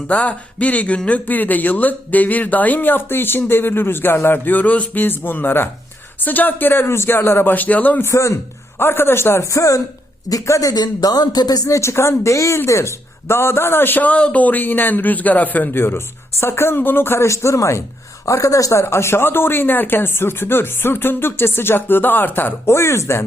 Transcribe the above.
Biri günlük, biri de yıllık devir daim yaptığı için devirli rüzgarlar diyoruz biz bunlara. Sıcak yerel rüzgarlara başlayalım. Fön. Arkadaşlar fön, dikkat edin, dağın tepesine çıkan değildir. Dağdan aşağı doğru inen rüzgara fön diyoruz. Sakın bunu karıştırmayın. Arkadaşlar aşağı doğru inerken sürtünür. Sürtündükçe sıcaklığı da artar. O yüzden